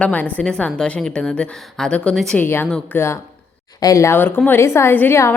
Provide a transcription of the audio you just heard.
മനസ്സിന് സന്തോഷം കിട്ടുന്നത്. അതൊക്കെ ഒന്ന് ചെയ്യാൻ നോക്കുക. എല്ലാവർക്കും ഒരേ സാഹചര്യം.